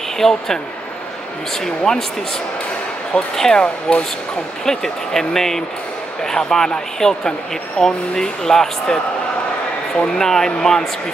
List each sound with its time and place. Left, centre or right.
0.2 s speech: centre
1.6 s speech: centre
3.3 s speech: centre
10.1 s speech: centre